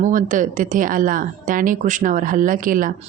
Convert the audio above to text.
जांबुवंत तेथे आला. त्याने कृष्णावर हल्ला केला.